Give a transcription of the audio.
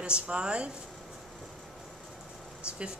Minus 5 is 15.